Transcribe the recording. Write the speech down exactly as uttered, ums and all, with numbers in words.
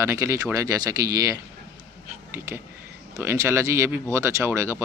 आने के लिए छोड़े, जैसा कि ये है, ठीक है। तो इंशाल्लाह जी ये भी बहुत अच्छा उड़ेगा।